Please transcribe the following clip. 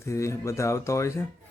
બધા આવતા હોય છે.